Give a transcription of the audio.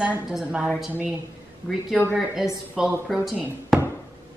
Doesn't matter to me. Greek yogurt is full of protein.